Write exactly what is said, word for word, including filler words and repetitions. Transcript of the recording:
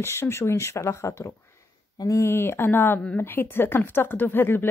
الشمس وينشف على خاطرو. يعني أنا من حيث كنفتقدو في هذه البلاد.